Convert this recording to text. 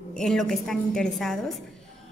En lo que están interesados.